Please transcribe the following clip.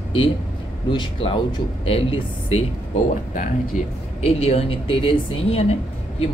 E Luiz Cláudio LC, boa tarde. Eliane Terezinha, né? E